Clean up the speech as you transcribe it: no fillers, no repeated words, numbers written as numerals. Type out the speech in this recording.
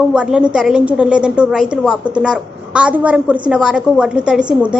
వడ్లను తరలించడం లేదంటూ రైతులు వాపోతున్నారు. ఆదివారం కురిసిన వానకు వడ్లు తడిసి ముద్ద.